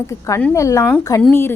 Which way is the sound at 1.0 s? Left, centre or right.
Left.